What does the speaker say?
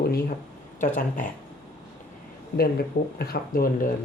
นี้ครับจอจาน8เดินไปปุ๊บนะครับเดินเดิน